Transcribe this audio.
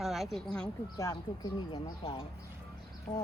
อะไรคือหันคือจางคือนี่กันมาใส่